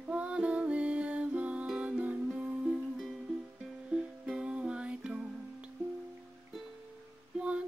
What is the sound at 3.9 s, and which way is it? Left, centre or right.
Music, centre.